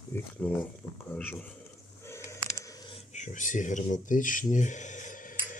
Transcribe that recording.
Вікно покажу, що всі герметичні.